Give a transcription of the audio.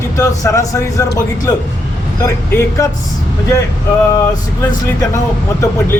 तिथं सरासरी जर बघितलं तर एकाच म्हणजे सिक्वेन्सली त्यांना मतं पडलेली.